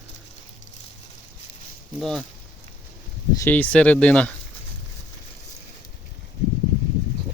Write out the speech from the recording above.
Да. Ще й середина.